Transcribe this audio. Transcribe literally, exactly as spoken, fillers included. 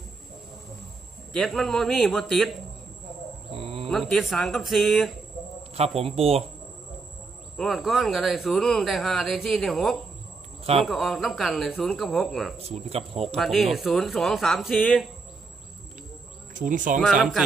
เจ็ดมันบ่มีบ่ติด มันติดสามกับสี่ ครับผมปู งวดก้อนก็ได้ศูนย์ได้ห้าได้สี่ได้หก ครับ มันก็ออกน้ำกันในศูนย์กับหกน่ะ ศูนย์กับหกครับ บัดนี้ ผมเนาะ ศูนย์สองสามสี่ ศูนย์สองสาม มาน้ำกัน